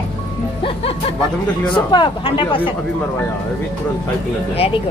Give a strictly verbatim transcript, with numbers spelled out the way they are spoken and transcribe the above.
Bathroom देख लिया ना? Superb, hundred percent. अभी- अभी मरवाया, अभी तुरंत five minute. Very good.